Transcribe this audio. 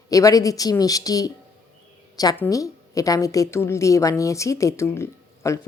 এবারে দিচ্ছি মিষ্টি চাটনি। এটা আমি তেঁতুল দিয়ে বানিয়েছি, তেঁতুল অল্প।